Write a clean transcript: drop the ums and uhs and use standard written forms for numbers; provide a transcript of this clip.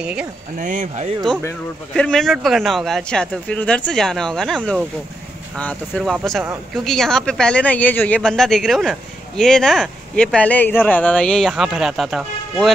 क्या? नहीं भाई, तो मेन रोड पकड़ना। फिर मेन रोड पकड़ना होगा। अच्छा, तो फिर उधर से जाना होगा ना हम लोगों को। हाँ, तो फिर वापस क्योंकि यहाँ पे पहले ना ये जो ये बंदा देख रहे हो ना, ये पहले इधर रहता था, ये यहाँ पे रहता था वो।